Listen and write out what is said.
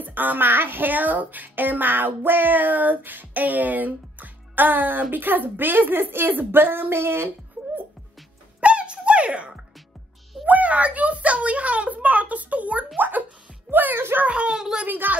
On my health and my wealth and because business is booming. Bitch, where? Where are you selling homes, Martha Stewart? Where's your home living guy?